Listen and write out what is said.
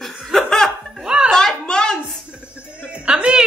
What? 5 months! I mean,